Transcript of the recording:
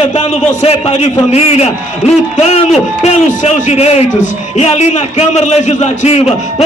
Você, pai de família, lutando pelos seus direitos. E ali na Câmara Legislativa.